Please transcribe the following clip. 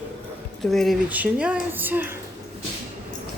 Двері відчиняються.